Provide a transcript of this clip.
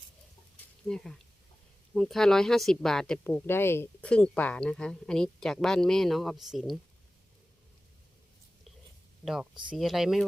เนี่ยค่ะ มูลค่า150 บาท แต่ปลูกได้ครึ่งป่านะคะ อันนี้จากบ้านแม่น้องออมสิน ดอกสีอะไรไม่